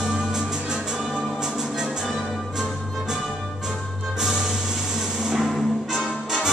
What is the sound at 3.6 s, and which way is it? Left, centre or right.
Music, centre.